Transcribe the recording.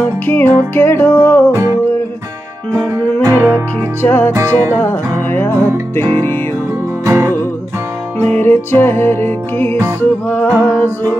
अखियों के डोर, मन मेरा खींचा चला आया तेरी ओर, मेरे चेहरे की सुबह।